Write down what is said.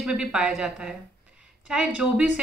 में भी पाया जाता है। चाहे जो भी।